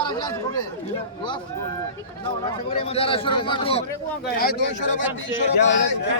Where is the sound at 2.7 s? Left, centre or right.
Left.